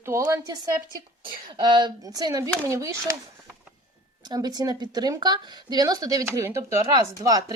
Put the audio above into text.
Антисептик. Цей набір мені вийшов, амбіційна підтримка, 99 гривень. Тобто раз, два, три.